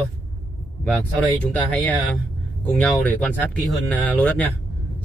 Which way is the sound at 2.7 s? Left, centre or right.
Centre.